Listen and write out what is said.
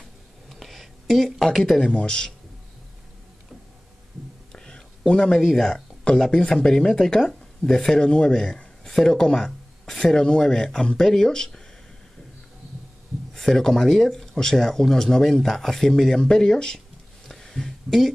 Y aquí tenemos una medida con la pinza amperimétrica de 0,09 amperios, 0,10, o sea, unos 90 a 100 miliamperios, y